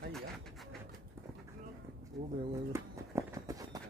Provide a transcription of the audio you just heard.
Aí, ó. O meu.